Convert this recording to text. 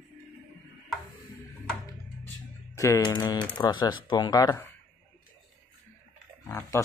Oke, ini proses bongkar. Atau.